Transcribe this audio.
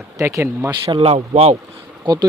দেখেন মাশাআল্লাহ, ওয়াও, কত।